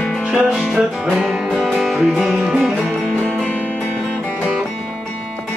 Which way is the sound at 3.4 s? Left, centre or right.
Left.